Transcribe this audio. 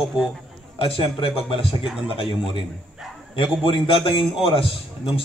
Pu, at siyempre, pagmalasakit na kayu mu rin. E ku buring datang ing oras nung